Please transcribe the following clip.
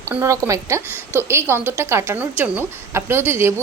অন্যরকম একটা। তো এই গন্ধটা কাটানোর জন্য আপনি যদি লেবু